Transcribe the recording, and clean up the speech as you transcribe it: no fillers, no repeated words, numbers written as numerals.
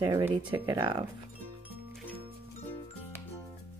I already took it off.